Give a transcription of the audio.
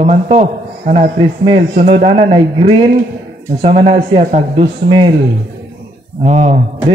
Man to, ana 3,000. Sunod ana nay green, unsa man na siya, tag 2,000. Oh.